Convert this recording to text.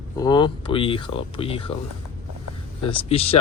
О, поїхала, поїхала. З піща.